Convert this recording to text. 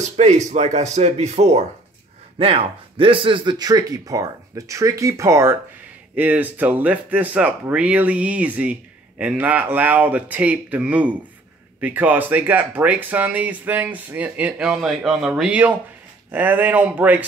Space, like I said before. Now, this is the tricky part. The tricky part is to lift this up really easy and not allow the tape to move, because they got brakes on these things on the reel. They don't brake.